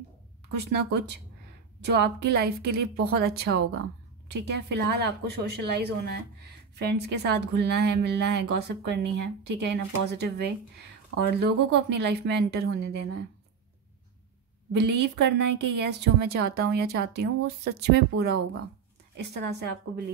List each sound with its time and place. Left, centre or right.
0.6 s a woman's voice: right
14.7 s a woman's voice: right